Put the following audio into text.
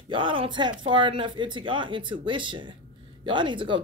Y'all don't tap far enough into y'all intuition. Y'all need to go.